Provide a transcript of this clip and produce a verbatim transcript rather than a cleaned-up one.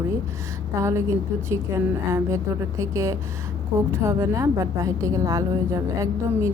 তাহলে কিন্তু চিকেন ভেতর থেকে কুকড হবে না, বাট বাহির থেকে লাল হয়ে যাবে একদম।